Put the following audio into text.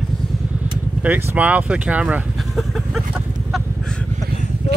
Hey, smile for the camera.